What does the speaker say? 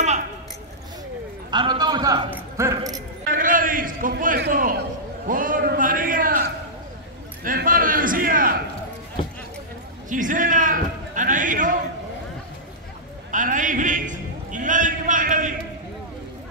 Anotado está. Fer. Gladys, compuesto por María del Mar de Lucía, Gisela, Anaí, ¿no? Anaí Fritz y Gladys, ¿qué más, Gladys?